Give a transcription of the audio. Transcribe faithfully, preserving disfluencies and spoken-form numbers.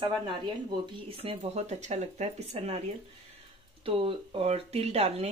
हुआ नारियल, वो भी इसमें बहुत अच्छा लगता है, पिसा नारियल। तो और तिल डालने।